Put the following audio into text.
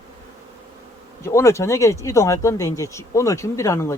이제 오늘 저녁에 이동할 건데 이제 오늘 준비를 하는 거죠.